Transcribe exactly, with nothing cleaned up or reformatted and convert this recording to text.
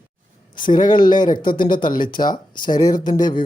സിരകളിലെ രക്തത്തിൻ്റെ തള്ളിച്ച ശരീരത്തിൻ്റെ.